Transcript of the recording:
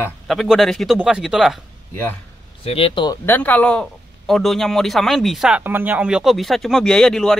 Tapi gue dari segitu buka segitulah. Ya, sip. Gitu. Dan kalau odonya mau disamain bisa, temannya Om Yoko bisa, cuma biaya di luar.